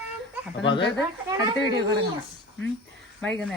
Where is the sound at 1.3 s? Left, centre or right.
Centre.